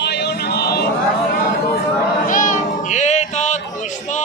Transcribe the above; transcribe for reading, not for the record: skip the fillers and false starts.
নমঃ। এতৎ পুষ্প।